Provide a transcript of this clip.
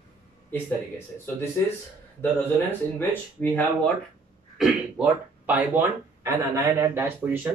इस तरीके से। So this is the resonance in which we have what pi bond and anion at dash position.